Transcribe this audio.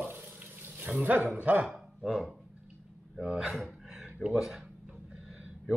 겸사겸사 요거.